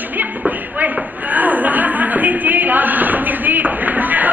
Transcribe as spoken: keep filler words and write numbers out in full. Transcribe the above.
Merde. Ouais. Oh, arrêtez là, vous m'emmerdez.